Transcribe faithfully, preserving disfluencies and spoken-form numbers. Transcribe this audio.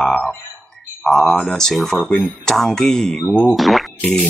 Ada Silver Queen Chunky. Uh, ini.